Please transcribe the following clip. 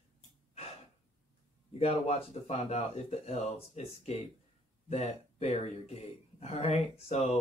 You got to watch it to find out if the elves escape that barrier gate. All right, so